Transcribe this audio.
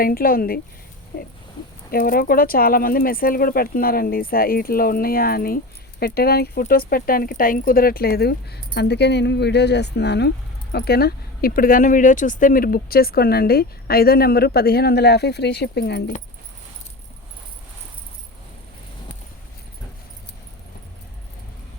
ఇంట్లో ఉంది. ఎవరో కూడా చాలామంది మెసేజ్ కూడా పెడుతున్నారండి, వీటిలో ఉన్నాయా అని. పెట్టడానికి, ఫొటోస్ పెట్టడానికి టైం కుదరట్లేదు, అందుకే నేను వీడియో చేస్తున్నాను. ఓకేనా? ఇప్పుడు కానీ వీడియో చూస్తే మీరు బుక్ చేసుకోండి. 5వ number 1550 free shipping అండి.